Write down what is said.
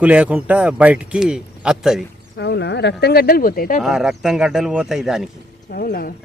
లేకుండా బయటికి వస్తుంది. అవునా? రక్తం గడ్డలు పోతాయి తాత? రక్తం గడ్డలు పోతాయి దానికి. అవునా?